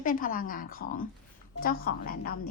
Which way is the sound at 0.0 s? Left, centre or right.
Left.